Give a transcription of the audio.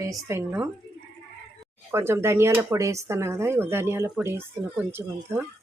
వేస్తాను. కొంచెం ధనియాల పొడి వేస్తాను కదా, ఇగో ధనియాల పొడి వేస్తున్నా కొంచెం అంతా.